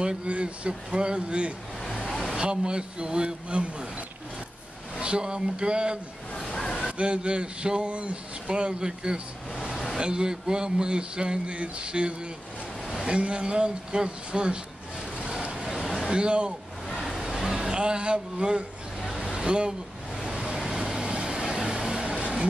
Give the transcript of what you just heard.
But it's surprising how much you remember. So I'm glad that they're showing Spartacus as a Grammar Chinese theater in an uncut version. You know, I have loved.